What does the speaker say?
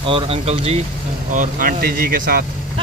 और अंकल जी और आंटी जी के साथ।